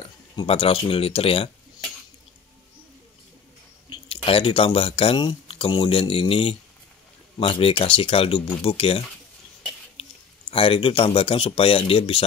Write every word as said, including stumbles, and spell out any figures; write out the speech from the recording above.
empat ratus mililiter ya. Air ditambahkan, kemudian ini Mas B kasih kaldu bubuk ya. Air itu tambahkan supaya dia bisa